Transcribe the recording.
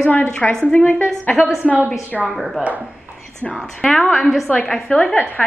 Wanted to try something like this. I thought the smell would be stronger, but it's not. Now I'm just like, I feel like that